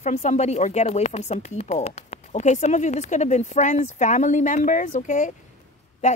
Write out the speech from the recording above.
From somebody or get away from some people. Okay, some of you, this could have been friends, family members, okay, that